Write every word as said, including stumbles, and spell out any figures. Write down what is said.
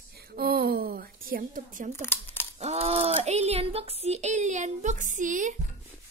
Oh, thiam tuk thiam tuk. Oh, alien boxy, alien boxy.